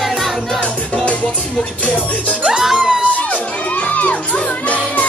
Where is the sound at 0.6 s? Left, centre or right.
Left.